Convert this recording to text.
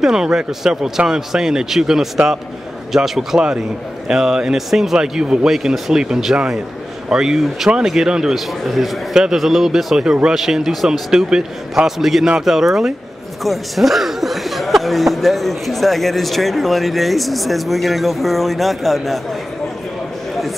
Been on record several times saying that you're going to stop Joshua Clottey, and it seems like you've awakened a sleeping giant. Are you trying to get under his feathers a little bit so he'll rush in, do something stupid, possibly get knocked out early? Of course. I mean, because I got his trainer, Lenny Days, who says we're going to go for early knockout now. It's